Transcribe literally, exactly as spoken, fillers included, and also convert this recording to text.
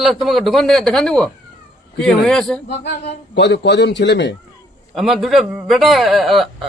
তোমাকে দোকান দেখান দেবো কি হয়ে আছে। কজন কজন ছেলে মেয়ে? আমার দুটো বেটা। আ, আ,